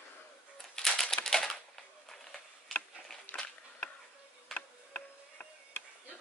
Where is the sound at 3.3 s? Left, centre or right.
Left.